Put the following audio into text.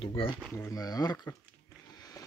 Дуга, двойная арка.